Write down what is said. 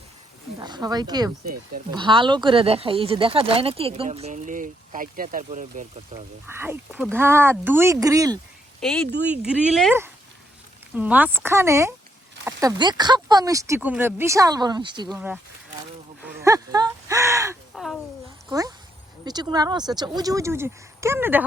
সবাইকে ভালো করে দেখাই, এই যে দেখা যায় নাকি একদম। মেইনলি কাইটটা তারপরে বের করতে হবে। হাই খোদা, দুই গ্রিল, এই দুই গ্রিলের মাঝখানে একটা বেখাপ্পা মিষ্টি কুমড়া, বিশাল বড় মিষ্টি কুমড়া। কই মিষ্টি কুমড়া আরো আছে? আচ্ছা, উজু উজু উজু কেমনে দেখা।